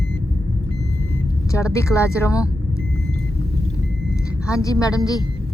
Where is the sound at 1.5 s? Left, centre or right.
Centre.